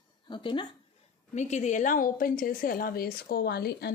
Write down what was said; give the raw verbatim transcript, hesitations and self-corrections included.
ఓకేనా? మీకు ఇది ఎలా ఓపెన్ చేసి ఎలా వేసుకోవాలి అని.